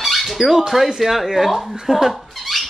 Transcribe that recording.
You're all crazy, aren't you?